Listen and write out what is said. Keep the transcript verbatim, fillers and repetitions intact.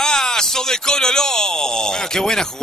Golazo de Cololó. Bueno, qué buena jugada.